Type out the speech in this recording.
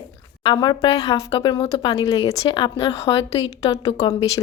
আমার প্রায় হাফ কাপের মতো পানি লেগেছে, আপনার হয়তো একটু একটু কম বেশি।